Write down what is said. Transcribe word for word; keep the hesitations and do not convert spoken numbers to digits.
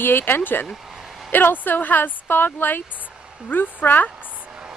eight engine. It also has fog lights, roof racks,